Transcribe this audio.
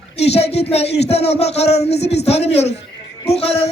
İşe gitme, işten alma kararınızı biz tanımıyoruz. Bu kararı